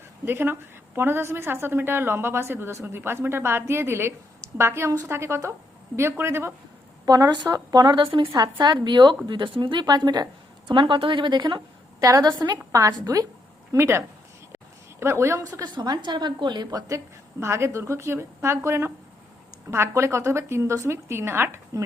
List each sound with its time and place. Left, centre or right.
0.3 s a woman's voice: right
7.0 s speech: right
11.9 s a woman's voice: right
12.2 s a woman's voice: right
12.7 s a woman's voice: right
13.7 s a woman's voice: right
14.5 s a sound: right
15.6 s speech: right
17.4 s a woman's voice: right